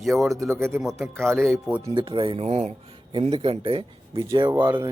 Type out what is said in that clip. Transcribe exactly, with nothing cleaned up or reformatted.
విజయవాడలోకి అయితే మొత్తం ఖాళీ అయిపోతుంది ట్రైను. ఎందుకంటే విజయవాడ.